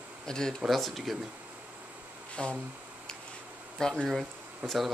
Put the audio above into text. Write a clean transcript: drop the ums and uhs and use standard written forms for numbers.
I did. What else did you give me? Rotten Ruin. What's that about?